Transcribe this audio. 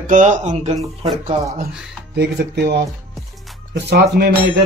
का अंग अंग फड़का देख सकते हो आप। तो साथ में मैं इधर।